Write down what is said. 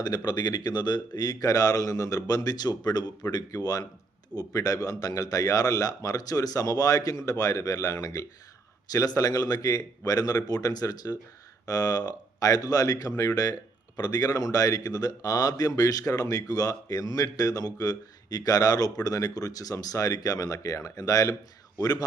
അതിനെ പ്രതികരിക്കുന്നത്. ഈ കരാറിൽ നിന്ന് നിർബന്ധിച്ച് ഒപ്പിടുവാൻ തങ്ങൾ തയ്യാറല്ല, മറിച്ച് ഒരു സമവാക്യങ്ങളുടെ പേരിലാണെങ്കിൽ ചില സ്ഥലങ്ങളിൽ നിന്നൊക്കെ വരുന്ന റിപ്പോർട്ട് അനുസരിച്ച് ആയത്തുള്ള അലി ഖംനയുടെ പ്രതികരണം ഉണ്ടായിരിക്കുന്നത് ആദ്യം ബഹിഷ്കരണം നീക്കുക, എന്നിട്ട് നമുക്ക് ഈ കരാറിൽ ഒപ്പിടുന്നതിനെക്കുറിച്ച് സംസാരിക്കാം എന്നൊക്കെയാണ്. എന്തായാലും ഒരു